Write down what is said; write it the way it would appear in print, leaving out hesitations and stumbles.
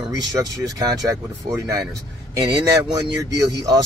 Restructure his contract with the 49ers. And in that 1-year deal, he also